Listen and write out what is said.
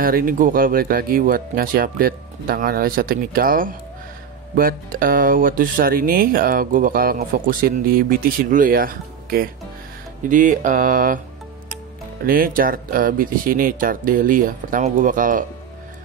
Hari ini gue bakal balik lagi buat ngasih update tentang analisa teknikal. But buat khusus hari ini gue bakal ngefokusin di BTC dulu ya. Oke. Jadi ini chart BTC, ini chart daily ya. Pertama gue bakal